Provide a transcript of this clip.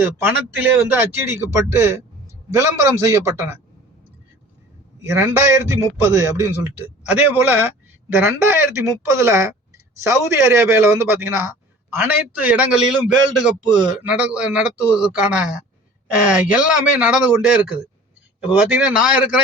பணத்திலே வந்து அச்சடிக்கப்பட்டு விளம்பரம் செய்யப்பட்டன 2030 அப்படின்னு சொல்லிட்டு. அதே போல் இந்த 2030 சவுதி அரேபியாவில் வந்து பார்த்திங்கன்னா அனைத்து இடங்களிலும் வேர்ல்டு கப்பு நடத்துவதற்கான எல்லாமே நடந்து கொண்டே இருக்குது. இப்போ பார்த்தீங்கன்னா நான் இருக்கிற